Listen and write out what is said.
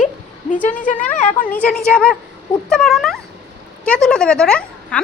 নিচে নিচে নেমে এখন নিচে নিচে আবার উঠতে পারো না, কে তুলে দেবে তোরে?